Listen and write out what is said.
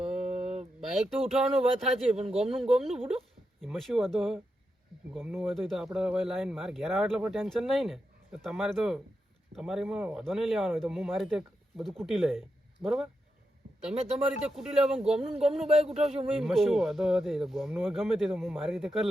Bike તો ઉઠાવવાનું વાત સાચી, પણ ગોમનું ને ગોમનું બુડો. એમાં શું હતો? ગમનું હોય તો એ તો આપણે હવે લાઈન માર ઘેર આવે એટલે પણ ટેન્શન નહીં ને. તો તમારે તો તમારે એમાં વાંધો નહીં લેવાનો હોય તો હું મારી રીતે બધું કૂટી લે, બરોબર? તમે તમારી રીતે કૂટી લેવા, પણ ગોમનું ને ગોમનું બાઈક ઉઠાવશો હું એમ એમાં શું કહું. વાંધો હતી? તો ગમનું હોય ગમે તે, તો હું મારી રીતે કરી.